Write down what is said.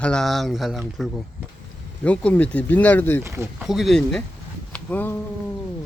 살랑살랑 불고 연꽃 밑에 민나루도 있고 고기도 있네. 오.